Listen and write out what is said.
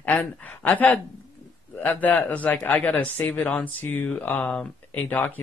And I've had that as like I gotta save it onto a document.